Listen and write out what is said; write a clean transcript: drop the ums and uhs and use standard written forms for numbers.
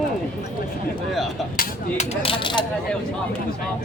เลยเหรอ จริงถ้าใช่ผมชอบผมชอบ